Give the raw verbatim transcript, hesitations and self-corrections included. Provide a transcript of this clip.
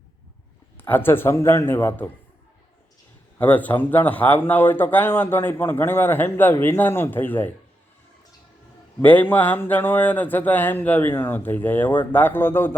આ છે સમજણની વાતો. હવે સમજણ હાવ ના હોય તો કાંઈ વાંધો નહીં, પણ ઘણીવાર સમજ્યા વિનાનું થઈ જાય. બેયમાં સમજણ હોય અને છતાં સમજ્યા વિનાનું થઈ જાય. એવો એક દાખલો દઉં.